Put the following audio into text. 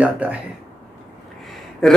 जाता है।